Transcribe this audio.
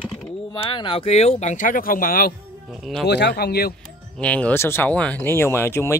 Ủa má nào kêu bằng 660 bằng không? Thua 60 nhiêu? Ngang ngửa 66 ha. Nếu như mà chung mấy.